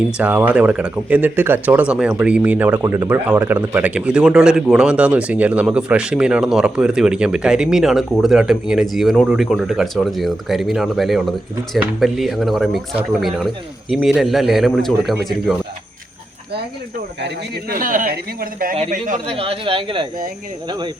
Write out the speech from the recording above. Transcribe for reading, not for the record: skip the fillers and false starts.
മീൻ ചാവാതെ അവിടെ കിടക്കും. എന്നിട്ട് കച്ചവട സമയമാകുമ്പോൾ ഈ മീൻ അവിടെ കൊണ്ടിടുമ്പോൾ അവിടെ കിടന്ന് പിടയ്ക്കും. ഇതുകൊണ്ടുള്ളൊരു ഗുണം എന്താണെന്ന് വെച്ച് കഴിഞ്ഞാൽ നമുക്ക് ഫ്രഷ് മീനാണെന്ന് ഉറപ്പ് വരുത്തി മേടിക്കാൻ പറ്റും. കരിമീനാണ് കൂടുതലായിട്ടും ഇങ്ങനെ ജീവനോടുകൂടി കൊണ്ടിട്ട് കച്ചവടം ചെയ്യുന്നത്. കരിമീനാണ് വിലയുള്ളത്. ഇത് ചെമ്പല്ലി അങ്ങനെ കുറേ മിക്സ് ആയിട്ടുള്ള മീനാണ്. ഈ മീനെല്ലാം ലേലം വിളിച്ച് കൊടുക്കാൻ വെച്ചിരിക്കുകയാണ്. കരിമീൻ കൊടുത്ത കാശ് ബാങ്കിലായി.